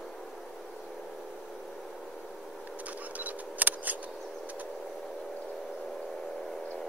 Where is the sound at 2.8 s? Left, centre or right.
Right.